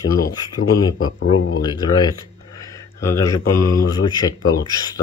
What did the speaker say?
Тянул струны, попробовал, играет. Она даже, по-моему, звучать получше стала.